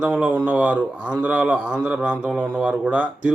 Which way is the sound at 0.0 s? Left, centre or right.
Centre.